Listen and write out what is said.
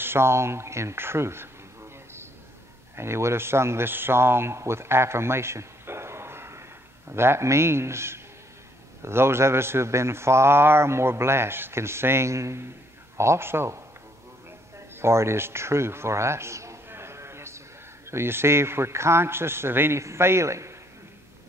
Song in truth. And he would have sung this song with affirmation. That means those of us who have been far more blessed can sing also, for it is true for us. So you see, if we're conscious of any failing,